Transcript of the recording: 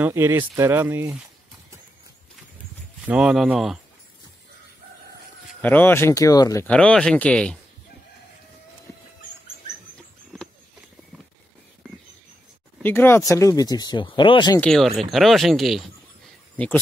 Ну и рестораны. Но-но-но. Хорошенький орлик, хорошенький. Играться любит и все. Хорошенький орлик, хорошенький. Не.